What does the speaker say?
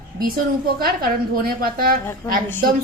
ভীষণ উপকার, কারণ ধনে পাতা একদম।